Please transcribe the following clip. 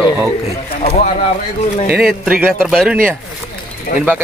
Oke. Ini Triglife terbaru nih ya. Ini pakai.